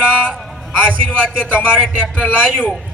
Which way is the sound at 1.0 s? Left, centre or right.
Centre.